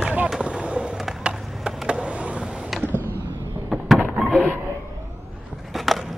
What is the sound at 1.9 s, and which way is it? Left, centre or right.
Vehicle, right.